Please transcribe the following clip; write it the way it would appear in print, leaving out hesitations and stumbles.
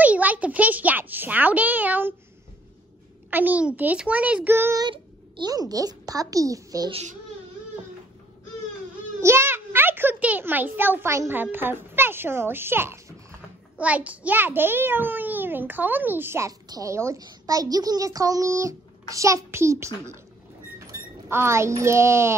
You like the fish yet? Chow down. I mean, this one is good. And this puppy fish. Yeah, I cooked it myself. I'm a professional chef. Like, yeah, they don't even call me Chef Tails, but you can just call me Chef Pee Pee. Aw, yeah.